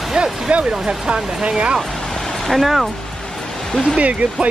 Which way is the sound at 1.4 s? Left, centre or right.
Right.